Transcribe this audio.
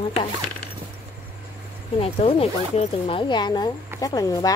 Hả ta? Cái này túi này còn chưa từng mở ra nữa, chắc là người bán.